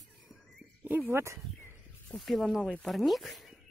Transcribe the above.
И вот купила новый парник.